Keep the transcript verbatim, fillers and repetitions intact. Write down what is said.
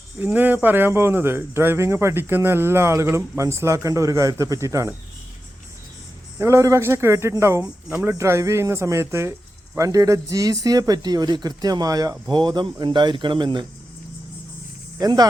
ഇന്ന് പറയാൻ പോകുന്നത് ഡ്രൈവിംഗ് പഠിക്കുന്ന എല്ലാ ആളുകളും മനസ്സിലാക്കേണ്ട ഒരു കാര്യത്തെ പറ്റിയിട്ടാണ്. നിങ്ങൾ ഒരുപക്ഷെ കേട്ടിട്ടുണ്ടാവും, നമ്മൾ ഡ്രൈവ് ചെയ്യുന്ന സമയത്ത് വണ്ടിയുടെ ജി സിയെ പറ്റി ഒരു കൃത്യമായ ബോധം ഉണ്ടായിരിക്കണമെന്ന്. എന്താണ്?